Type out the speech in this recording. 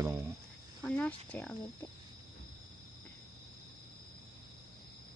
の？離してあげて。